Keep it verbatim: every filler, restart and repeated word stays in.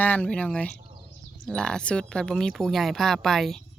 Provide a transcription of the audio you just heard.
านพี่น้องเอ้ย ล่าสุดเพิ่นบ่มีผู้ใหญ่พาไป